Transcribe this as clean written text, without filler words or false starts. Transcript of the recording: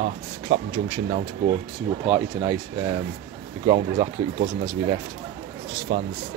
At Clapham Junction now to go to a party tonight. The ground was absolutely buzzing as we left. Just fans.